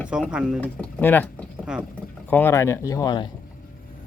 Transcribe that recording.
2,000เลย นี่นะ ครับ ของอะไรเนี่ยยี่ห้ออะไร?